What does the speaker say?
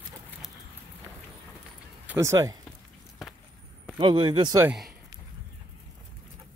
This way. Mowgli, this way.